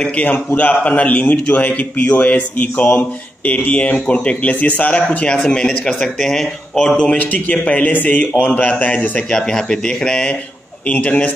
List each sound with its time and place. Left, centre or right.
0.0 s speech: left; by 7.0 s centre
7.2 s speech: left
9.3 s speech: centre
10.9 s speech: left